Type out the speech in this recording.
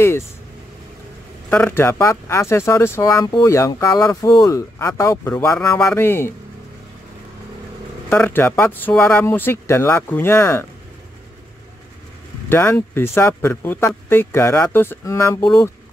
Terdapat aksesoris lampu yang colorful atau berwarna-warni. Terdapat suara musik dan lagunya. Dan bisa berputar 360.